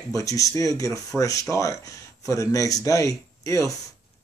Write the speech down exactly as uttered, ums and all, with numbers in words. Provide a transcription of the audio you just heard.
But you still get a fresh start for the next day if